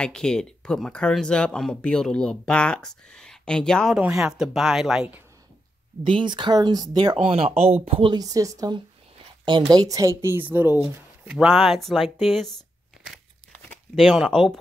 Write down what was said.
I could put my curtains up. I'm going to build a little box. And y'all don't have to buy like these curtains. They're on an old pulley system. And they take these little rods like this. They're on an old